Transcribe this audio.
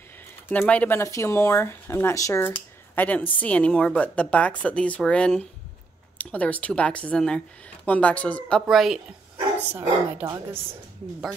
And there might have been a few more. I'm not sure. I didn't see any more, but the box that these were in, well, there was two boxes in there. One box was upright. Sorry, my dog is barking.